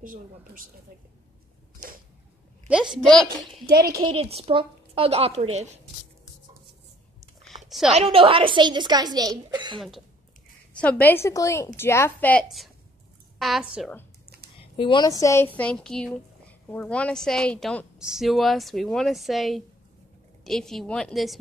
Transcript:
There's only one person, I think. This book. Dedicated Sprog Operative. So I don't know how to say this guy's name. So basically, Japhet Asser. We want to say thank you. We want to say don't sue us. We want to say if you want this